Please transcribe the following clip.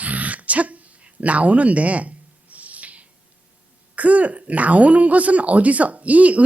착착 나오는데 그 나오는 것은 어디서 이